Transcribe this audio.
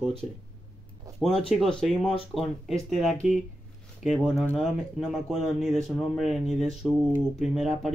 Coche. Bueno, chicos, seguimos con este de aquí, que bueno, no me acuerdo ni de su nombre ni de su primera aparición.